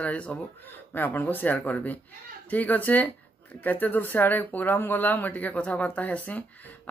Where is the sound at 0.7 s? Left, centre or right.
Left.